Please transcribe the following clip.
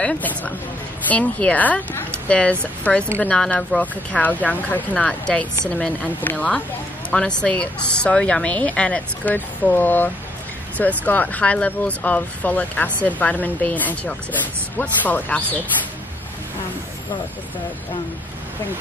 Thanks, Mum. In here, there's frozen banana, raw cacao, young coconut, dates, cinnamon, and vanilla. Honestly, so yummy, and it's good for, so it's got high levels of folic acid, vitamin B, and antioxidants. What's folic acid? Well, it's just a thing.